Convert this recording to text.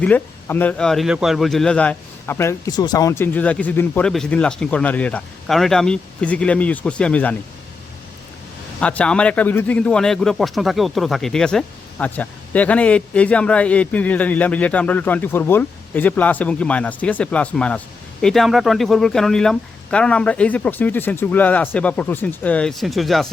দিলে আপনার রিলের কয়েল বল জ্বলে যায়, আপনার কিছু সাউন্ড চেঞ্জ হয়ে যায়, কিছুদিন পরে বেশি দিন লাস্টিং করে না রিলেটা। কারণ এটা আমি ফিজিক্যালি আমি ইউজ করছি, আমি জানি। আচ্ছা, আমার একটা ভিডিওতে কিন্তু অনেকগুলো প্রশ্ন থাকে, উত্তরও থাকে, ঠিক আছে। আচ্ছা, তো এখানে এই যে আমরা 8 পিন রিলেটা নিলাম, রিলেটা আমরা হলো 24 ভোল্ট, এই যে প্লাস এবং কি মাইনাস, ঠিক আছে, প্লাস মাইনাস। এটা আমরা 24 ভোল্ট কেন নিলাম? কারণ আমরা এই যে প্রক্সিমিটি সেন্সরগুলো আছে বা প্রোটো সেন্সর যে আছে।